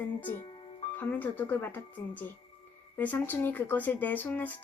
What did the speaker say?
든지 밤에 도둑을 맞았든지 외삼촌이 그것을 내 손에서.